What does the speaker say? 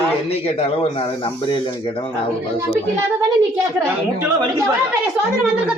என்ன கேட்டாலும் ஒரு நாள் நம்பரே இல்லைன்னு கேட்டாலும் நான் ஒரு பதில் சொல்லுவேன். நம்பிக்கை இல்லாத தானே நீ கேக்குற. முட்டெல்லாம் வலிக்குது பாரு. எவ்வளவு பெரிய சோதனை வந்திருக்கு.